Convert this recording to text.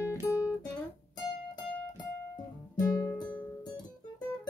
(no speech)